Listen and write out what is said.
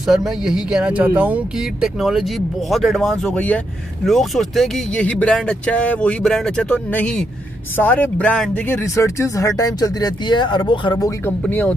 Sir मैं यही कहना चाहता हूँ कि टेक्नोलॉजी बहुत एडवांस हो गई है। लोग सोचते हैं कि यही ब्रांड अच्छा है, वही ब्रांड अच्छा है, तो नहीं, सारे ब्रांड देखिए रिसर्चेस हर टाइम चलती रहती है, अरबों खरबों की कंपनियां।